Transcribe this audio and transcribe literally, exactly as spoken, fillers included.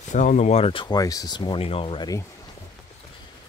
Fell in the water twice this morning already.